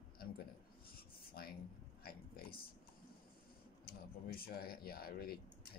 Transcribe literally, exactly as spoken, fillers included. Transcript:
I'm gonna find hiding place. Uh, probably sure. I, yeah, I really kind.